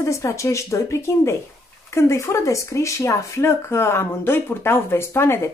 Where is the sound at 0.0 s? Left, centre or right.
Left.